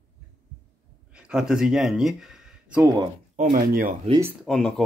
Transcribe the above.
Hát ez így ennyi. Szóval, amennyi a liszt, annak a